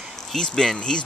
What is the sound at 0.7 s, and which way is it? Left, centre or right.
Speech, left.